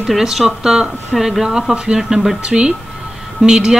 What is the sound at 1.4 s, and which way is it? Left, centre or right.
Speech, centre.